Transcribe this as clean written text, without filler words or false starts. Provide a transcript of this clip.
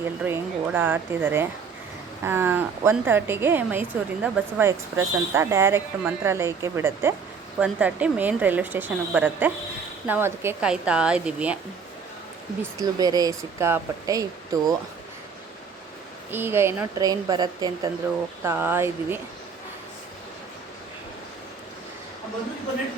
ಎಲ್ಲರೂ ಹೆಂಗೆ ಓಡಾಡ್ತಿದ್ದಾರೆ. 1:30ಗೆ ಮೈಸೂರಿಂದ ಬಸವ ಎಕ್ಸ್ಪ್ರೆಸ್ ಅಂತ ಡೈರೆಕ್ಟ್ ಮಂತ್ರಾಲಯಕ್ಕೆ ಬಿಡುತ್ತೆ. 1:30 ಮೇನ್ ರೈಲ್ವೆ ಸ್ಟೇಷನ್ಗೆ ಬರುತ್ತೆ. ನಾವು ಅದಕ್ಕೆ ಕಾಯ್ತಾ ಇದ್ದೀವಿ. ಬಿಸಿಲು ಬೇರೆ ಸಿಕ್ಕಾಪಟ್ಟೆ ಇತ್ತು. ಈಗ ಏನೋ ಟ್ರೈನ್ ಬರುತ್ತೆ ಅಂತಂದರು, ಹೋಗ್ತಾ ಇದ್ದೀವಿ.